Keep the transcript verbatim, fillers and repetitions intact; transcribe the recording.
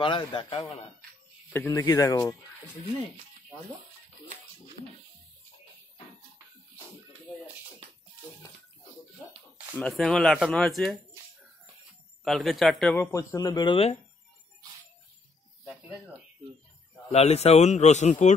পেছন কি দেখাবো? মেশিন এখন লাটানো আছে, কালকে চারটের পর পজিশনে বেরোবে। লালি সাউন্ড, রসুনপুর।